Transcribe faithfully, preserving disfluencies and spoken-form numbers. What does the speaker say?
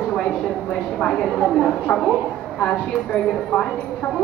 Situation where she might get in a little bit of trouble. Uh, she is very good at finding trouble.